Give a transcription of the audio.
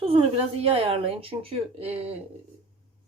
Tuzunu biraz iyi ayarlayın. Çünkü